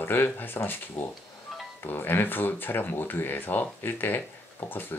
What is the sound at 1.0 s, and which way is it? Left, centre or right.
Speech, left.